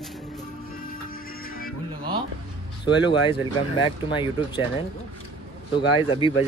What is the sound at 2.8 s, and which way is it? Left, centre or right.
Speech, centre.